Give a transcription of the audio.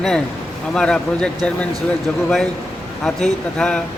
અને અમારા project chairman Shri Jagubhai હાથી તથા.